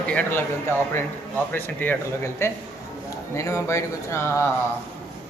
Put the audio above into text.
థియేటర్లోకి వెళ్తే, ఆపరేషన్ థియేటర్లోకి వెళ్తే నేను బయటకు వచ్చిన.